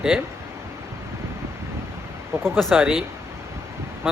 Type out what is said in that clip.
అంటే ఒక్కొక్కసారి.